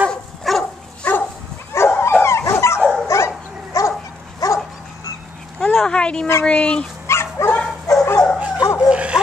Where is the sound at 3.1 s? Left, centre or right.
Left.